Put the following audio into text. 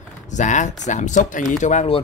Giá giảm sốc thanh lý cho bác luôn.